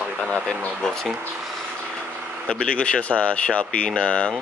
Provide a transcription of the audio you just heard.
Pakita natin mga bossing. Nabili ko siya sa Shopee ng